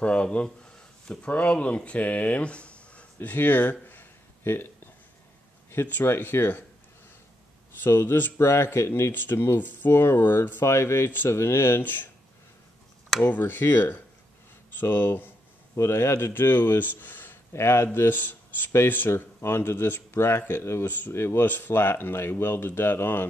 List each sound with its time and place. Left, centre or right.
0.0 s speech: centre
3.2 s speech: left
3.9 s a sound: left
5.7 s speech: left
7.8 s speech: left
9.1 s speech: left
9.9 s speech: left
13.3 s speech: left
15.7 s speech: left
17.5 s speech: left